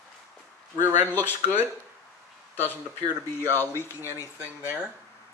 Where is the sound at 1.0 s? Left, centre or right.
Left.